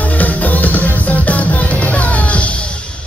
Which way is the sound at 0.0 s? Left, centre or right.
Left.